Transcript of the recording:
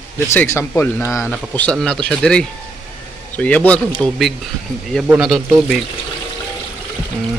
Let's say example na napapusa na nato siya diri. So iyabo atong tubig, iyabo na atong tubig.